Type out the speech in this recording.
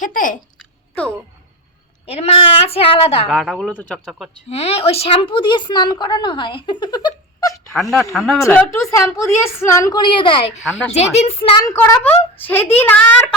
খেতে তো এর মা আছে আলাদা। গাটাগুলো তো চকচক করছে। হ্যাঁ, ওই শ্যাম্পু দিয়ে স্নান করানো হয়। ঠান্ডা ঠান্ডা বেলা। ছোটু শ্যাম্পু দিয়ে স্নান করিয়ে দেয়। ঠান্ডার সময়? যেদিন স্নান করাবো সেদিন আর।